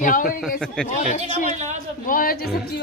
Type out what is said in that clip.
बहुत अच्छे, बहुत अच्छे, सच्ची।